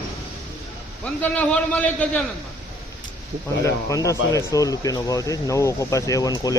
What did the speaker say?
15 ને 16માં લઈ ગજાનંદમાં. 1516 રૂપિયાનો ભાવ છે. નવો કપાસ, A1 quality.